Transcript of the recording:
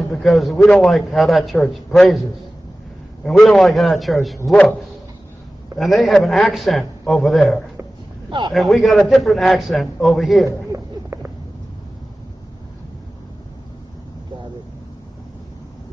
Because we don't like how that church praises. And we don't like how that church looks. And they have an accent over there. And we got a different accent over here. Got it.